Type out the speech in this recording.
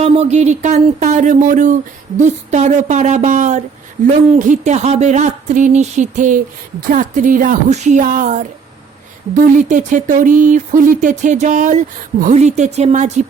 গিরি কান্তার মরু দুস্তর পারাবার, লঙ্ঘিতে হবে রাত্রি নিশীথে, যাত্রীরা হুঁশিয়ার। দুলিতেছে তরী, ফুলিতেছে জল, ভুলিতেছে মাঝি।